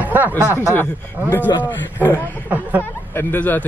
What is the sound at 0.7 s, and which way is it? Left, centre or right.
Speech, left.